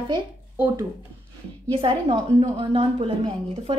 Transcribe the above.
फिर O2, ये सारे नॉन पोलर में आएंगे। तो फॉर